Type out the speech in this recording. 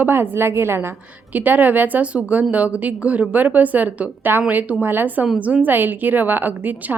भाजला गेला ना की त्या रव्याचा सुगंध अगदी घरभर पसरतो, त्यामुळे तुम्हाला समजून जाईल की रवा अगदी छान.